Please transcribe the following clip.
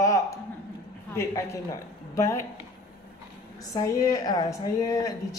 Babe, I cannot. But saya di.